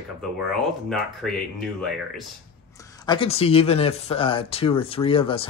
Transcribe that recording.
Of the world, not create new layers. I could see even if two or three of us